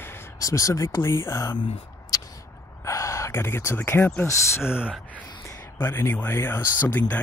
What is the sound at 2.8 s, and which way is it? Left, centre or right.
Speech, left.